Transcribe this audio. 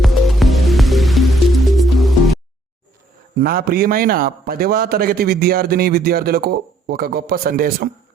నా ప్రియమైన 10వ తరగతి విద్యార్థిని విద్యార్థులకు ఒక గొప్ప సందేశం.